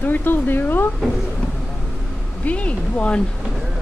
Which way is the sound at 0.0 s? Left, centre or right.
Left.